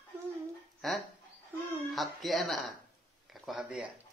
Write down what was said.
Ha? Hap ke ana a? Kako habia.